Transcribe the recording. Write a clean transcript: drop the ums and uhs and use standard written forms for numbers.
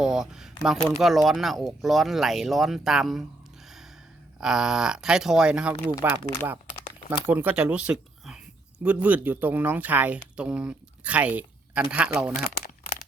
บางคนก็ร้อนหน้าอกร้อนไหล่ร้อนตาม ท้ายทอยนะครับวูบวาบวูบวาบ บางคนก็จะรู้สึก วืดวืดอยู่ตรงน้องชายตรงไข่อัณฑะเรานะครับ